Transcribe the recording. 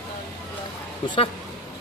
Susah.